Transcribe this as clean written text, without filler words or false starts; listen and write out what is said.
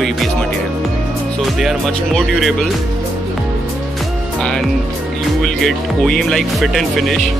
ABS material. So they are much more durable and you will get OEM like fit and finish.